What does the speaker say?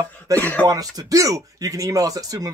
That you want us to do, you can email us at